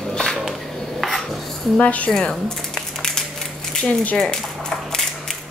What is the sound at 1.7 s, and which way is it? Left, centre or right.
Speech, left.